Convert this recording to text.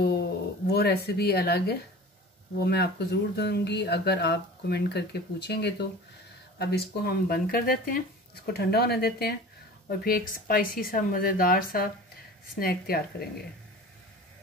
तो वो रेसिपी अलग है, वो मैं आपको ज़रूर दूंगी अगर आप कमेंट करके पूछेंगे तो। अब इसको हम बंद कर देते हैं, इसको ठंडा होने देते हैं और फिर एक स्पाइसी सा मज़ेदार सा स्नैक तैयार करेंगे।